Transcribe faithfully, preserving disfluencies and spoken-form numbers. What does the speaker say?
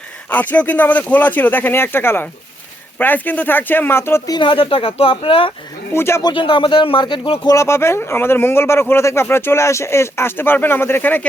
আজকেও কিন্তু আমাদের খোলা ছিল। দেখেন এই একটা কালার, প্রাইস কিন্তু থাকছে মাত্র তিন হাজার টাকা। তো আপনারা পূজা পর্যন্ত আমাদের মার্কেটগুলো খোলা পাবেন, আমাদের মঙ্গলবারও খোলা থাকবে, আপনারা চলে আসে আসতে পারবেন আমাদের এখানে।